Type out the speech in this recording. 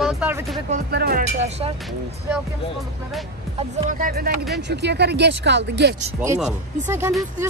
Balıklar ve köpek balıkları var arkadaşlar. Ve okyanus balıkları. Hadi zaman kaybetmeden gidelim çünkü Yakarı geç kaldı. Geç. geç. Vallahi mı? İnsan kendi tutuyor.